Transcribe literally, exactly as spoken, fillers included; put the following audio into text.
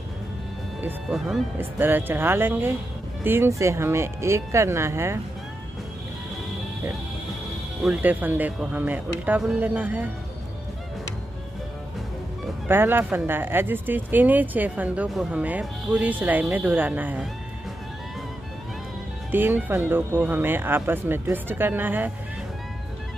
इसको हम इस तरह चढ़ा लेंगे। तीन से हमें एक करना है, फिर उल्टे फंदे को हमें उल्टा बुन लेना है। तो पहला फंदा एज स्टिच। इन्हीं छह फंदों को हमें पूरी सिलाई में दोहराना है। तीन फंदों को हमें आपस में ट्विस्ट करना है।